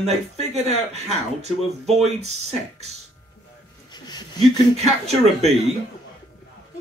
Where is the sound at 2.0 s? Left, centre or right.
Right.